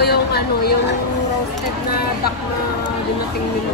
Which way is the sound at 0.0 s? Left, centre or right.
Left.